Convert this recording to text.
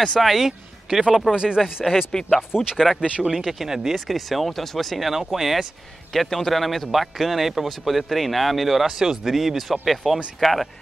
Começar aí, queria falar para vocês a respeito da FootCrack, deixei o link aqui na descrição. Então, se você ainda não conhece, quer ter um treinamento bacana aí para você poder treinar, melhorar seus dribles, sua performance, cara,